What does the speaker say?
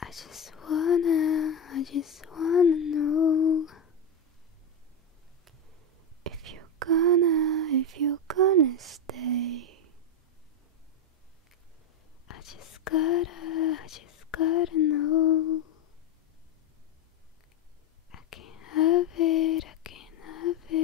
I just wanna know if you're gonna stay. I just gotta know. I can't have it, I can't have it.